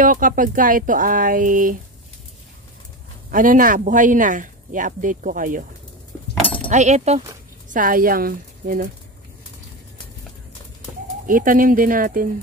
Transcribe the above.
Kapag ka ito ay ano na, buhay na, i-update ko kayo. Ay, ito, sayang, you know. Itanim din natin.